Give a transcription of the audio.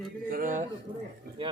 तर.